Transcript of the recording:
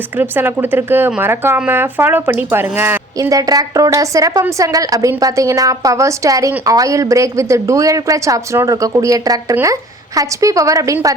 டிஸ்கிரிப்ஷனில் கொடுத்துருக்கு, மறக்காமல் ஃபாலோ பண்ணி பாருங்கள். இந்த டிராக்டரோட சிறப்பம்சங்கள் அப்படின்னு பார்த்தீங்கன்னா power steering, oil brake with dual clutch ஆப்ஷனோடு இருக்கக்கூடிய டிராக்டருங்க. ஹெச்பி பவர் அப்படின்னு.